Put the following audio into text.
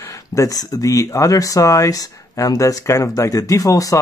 That's the other size, and that's kind of like the default size.